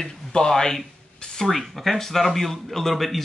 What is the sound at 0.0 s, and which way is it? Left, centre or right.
Speech, centre.